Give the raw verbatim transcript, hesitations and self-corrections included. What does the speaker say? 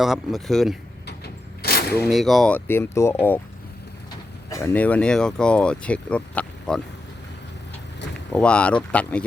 ครับเมื่อคืน พรุ่งนี้ก็เตรียมตัวออก วันนี้วันนี้ก็ก็เช็ครถตักก่อน เพราะว่ารถตักนี่